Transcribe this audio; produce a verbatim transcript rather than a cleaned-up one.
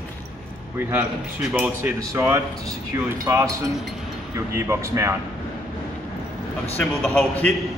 We have two bolts either side to securely fasten your gearbox mount. I've assembled the whole kit.